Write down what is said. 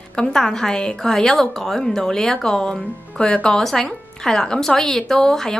咁但係佢係一路改唔到呢一個佢嘅個性，係啦，咁所以亦都係因。